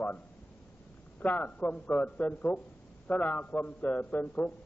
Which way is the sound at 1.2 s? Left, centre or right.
Centre.